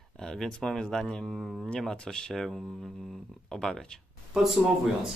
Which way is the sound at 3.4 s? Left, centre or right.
Centre.